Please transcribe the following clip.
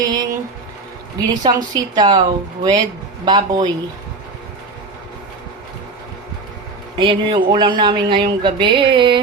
Ginisang sitaw with baboy. Ayan yung ulam namin ngayong gabi.